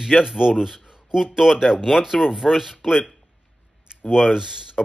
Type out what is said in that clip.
Yes voters who thought that once a reverse split was